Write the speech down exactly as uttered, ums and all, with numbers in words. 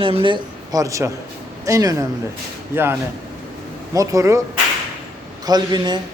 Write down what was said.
Önemli parça. En önemli. Yani motoru kalbini.